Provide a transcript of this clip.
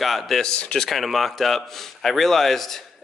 Got this just kind of mocked up. I realized